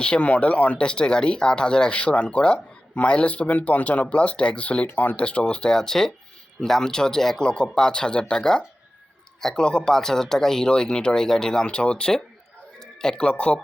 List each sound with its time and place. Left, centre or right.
0.0 s speech: left